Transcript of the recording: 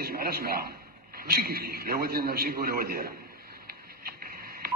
يجمعناش معاها، ماشي كيف كيف، الهوا ديالنا ماشي هو الهوا ديالها.